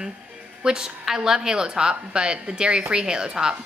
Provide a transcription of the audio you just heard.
Which I love Halo Top, but the dairy-free Halo Top.